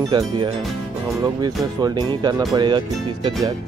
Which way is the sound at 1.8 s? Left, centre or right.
Centre.